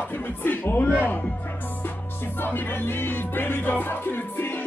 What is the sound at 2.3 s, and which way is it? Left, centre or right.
Music, left.